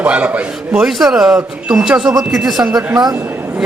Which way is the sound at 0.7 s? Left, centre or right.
Centre.